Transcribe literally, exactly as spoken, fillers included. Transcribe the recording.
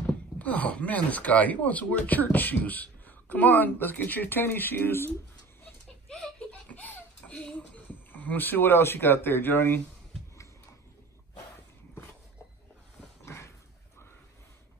Oh, man, this guy, he wants to wear church shoes. Come on, let's get your tennis shoes. Let's see what else you got there, Johnny.